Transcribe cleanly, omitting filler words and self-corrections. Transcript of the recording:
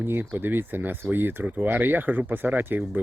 Подивіться на свої тротуари. Я хожу по Сараті.